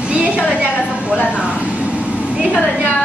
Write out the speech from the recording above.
你也晓得人家是河南的，你也晓得人家。